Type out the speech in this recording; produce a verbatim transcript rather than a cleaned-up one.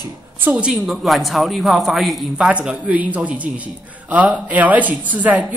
促进卵巢滤泡发育，引发整个月经周期进行。而 L H 是在。